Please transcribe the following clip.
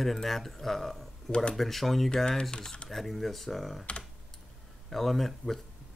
And add what I've been showing you guys is adding this element with.